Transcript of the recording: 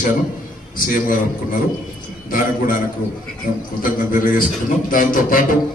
CM గారు అనుకున్నారు. దానికి కూడా ఆయనకు కృతజ్ఞత తెలియజేసుకుంటున్నాం. దాంతోపాటు.